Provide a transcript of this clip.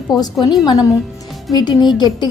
పోసుకొని మనము వీటిని గట్టిగా